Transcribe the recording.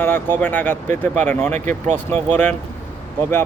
কবে নাগাদ পেতে পারেন? অনেকে প্রশ্ন করেন কবে।